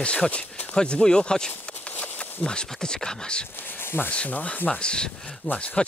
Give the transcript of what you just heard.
Chodź, chodź zbóju, chodź. Masz patyczka, masz. Masz, no, masz, masz, chodź.